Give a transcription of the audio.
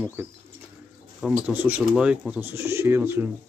وكده. طبعا ما تنسوش ال like، ما تنسوش ال share، ما.